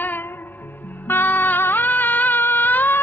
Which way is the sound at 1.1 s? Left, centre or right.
Left.